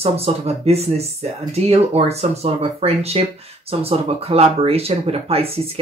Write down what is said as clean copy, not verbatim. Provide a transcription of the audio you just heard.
Some sort of a business deal or some sort of a friendship, some sort of a collaboration with a Pisces,